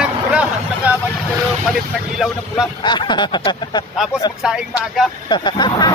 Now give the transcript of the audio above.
Pula, at saka magpalit ng ilaw na pula. Tapos magsaing maaga.